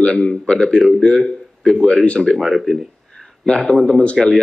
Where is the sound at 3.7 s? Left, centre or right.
Centre.